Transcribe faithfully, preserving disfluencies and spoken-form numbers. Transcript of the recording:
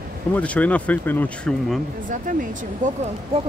Amor, deixa eu ir na frente pra ir não te filmando. Exatamente. Um pouco, um pouco.